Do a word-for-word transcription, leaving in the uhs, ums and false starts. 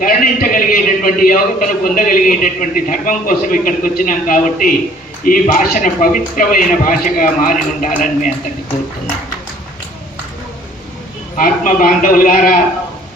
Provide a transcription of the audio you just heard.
కరుణించగలిగేటటువంటి యోగ్యతను పొందగలిగేటటువంటి ధర్మం కోసం ఇక్కడికి వచ్చినాం కాబట్టి ఈ భాషను పవిత్రమైన భాషగా మారి ఉండాలని మీ అందరినీ కోరుతున్నాం. ఆత్మ బాంధవులారా.